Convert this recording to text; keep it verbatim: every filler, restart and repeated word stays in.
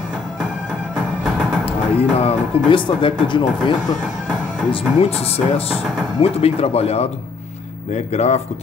Aí na, no começo da década de noventa, fez muito sucesso, muito bem trabalhado, né? Gráfico,